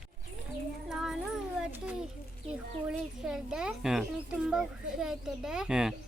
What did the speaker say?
ನಾನು ಇವತ್ತು ಈ ಸ್ಕೂಲಿಗೆ ಸೇರಿದೆ. ನನಗೆ ತುಂಬ ಖುಷಿ ಆಯ್ತದೆ.